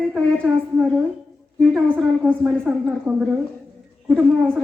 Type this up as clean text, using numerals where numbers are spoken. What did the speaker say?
తయారు చేస్తున్నారు ఇంటి అవసరాల కోసం అనేసి అంటున్నారు కొందరు, కుటుంబ అవసరాల.